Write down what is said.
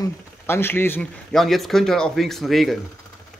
Anschließen. Ja, und jetzt könnt ihr auch wenigstens regeln.